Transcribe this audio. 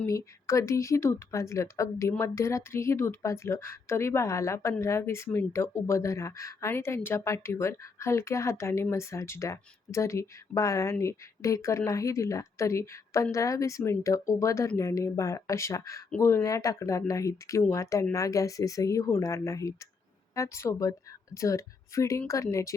तुम्ही कधीही दूध पाजलं, अगदी मध्यरात्रीही दूध पाजलं तरी बाळाला 15-20 मिनटं उभं धरा आणि त्यांच्या पाठीवर हलक्या हाताने मसाज द्या. जरी बाळाने ढेकर नाही दिला तरी 15-20 मिनटं उभं धरण्याने बाळ अशा गुळण्या टाकणार नाहीत किंवा त्यांना गॅसेसही होणार नाहीत. त्याचसोबत जर फीडिंग करण्याची.